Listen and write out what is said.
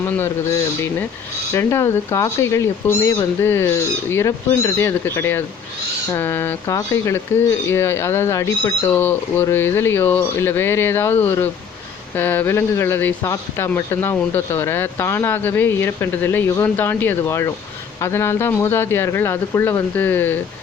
சம்மந்தம் இருக்குது அப்படின்னு. ரெண்டாவது, காக்கைகள் எப்போவுமே வந்து இறப்புன்றதே அதுக்கு கிடையாது. காக்கைகளுக்கு அதாவது அடிபட்டோ ஒரு இதுலேயோ இல்லை வேறு ஏதாவது ஒரு விலங்குகள் அதை சாப்பிட்டா மட்டும்தான் உண்டோ தவிர தானாகவே இறப்புன்றது இல்லை. யுகம் தாண்டி அது வாழும். அதனால தான் மூதாதையார்கள் அதுக்குள்ளே வந்து.